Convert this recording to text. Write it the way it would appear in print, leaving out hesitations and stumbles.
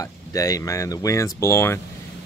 Day, man. The wind's blowing.